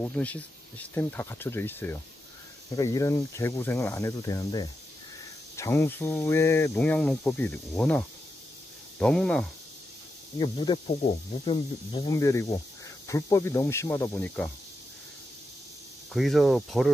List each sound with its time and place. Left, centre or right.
0.0 s speech: centre
9.0 s speech: centre
10.4 s speech: centre
16.1 s speech: centre